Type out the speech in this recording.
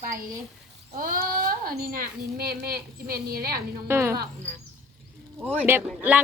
ไปเด้ เออ นี่นะ นี่แม่ สิแม่นนี่แล้ว นี่น้องเมยเว้านะ โอ้ย แบบหลัง